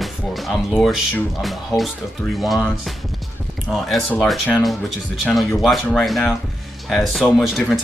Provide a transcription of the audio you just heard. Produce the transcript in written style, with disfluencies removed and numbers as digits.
Before. I'm Lord Shu. I'm the host of 3 Wines on SLR channel, which is the channel you're watching right now. Has so much different